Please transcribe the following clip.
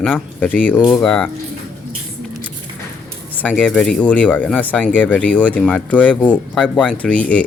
နော်ဘက်ထရီအိုးကဆိုင်ကယ်ဘက်ထရီအိုးလေးပါဗျာနော်။ဆိုင်ကယ်ဘက်ထရီအိုးဒီမှာတွဲဖို့ 5.3A။